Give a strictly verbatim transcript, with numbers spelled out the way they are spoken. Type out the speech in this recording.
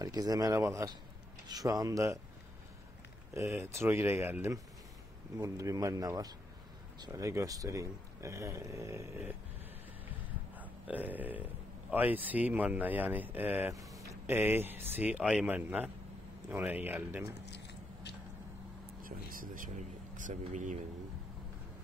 Herkese merhabalar. Şu anda e, Trogir'e geldim. Burada bir marina var. Şöyle göstereyim. E, e, I C Marina, yani e, A C I Marina. Oraya geldim. Şöyle size şöyle bir kısa bir bilgi vereyim.